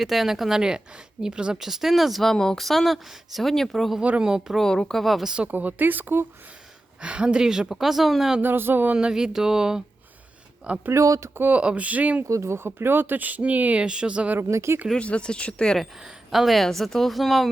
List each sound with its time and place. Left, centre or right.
0.0 s speech: centre
4.2 s speech: centre
4.6 s speech: centre
5.5 s speech: right
7.0 s speech: centre
8.4 s speech: right
8.9 s speech: centre
10.9 s speech: right
11.5 s speech: right
12.3 s speech: right; by 14.3 s centre
14.3 s speech: right
14.9 s speech: centre
16.0 s speech: centre